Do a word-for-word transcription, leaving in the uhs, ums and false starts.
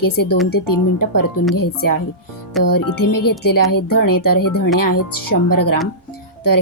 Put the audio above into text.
हलकेसे दोन ते तीन मिनटं परतून घ्यायचे आहे. तर इथे मी घेतलेले आहेत धणे, तर हे धणे आहेत शंभर ग्राम. तर.